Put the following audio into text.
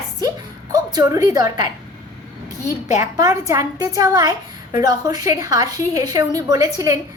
আসছি, খুব জরুরি দরকার। কি ব্যাপার জানতে চাওয়ায় রহস্যের হাসি হেসে উনি বলেছিলেন,